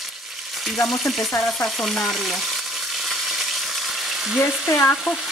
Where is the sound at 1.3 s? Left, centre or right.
Left.